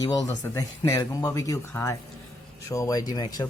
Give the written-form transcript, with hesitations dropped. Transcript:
কি বলতেছে দেখেন, এরকম ভাবে কেউ খায়? সবাই ডিম একসাথে।